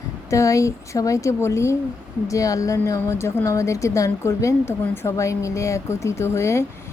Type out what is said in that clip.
তাই সবাইকে বলি যে আল্লাহর নিয়ামত যখন আমাদেরকে দান করবেন তখন সবাই মিলে একত্রিত হয়ে।